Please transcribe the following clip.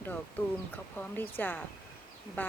ดอกตูมเขาพร้อมที่จะ บาน